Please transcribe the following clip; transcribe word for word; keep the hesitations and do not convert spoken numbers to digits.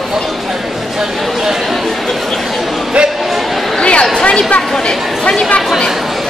Leo, turn your back on him. Turn your back on him.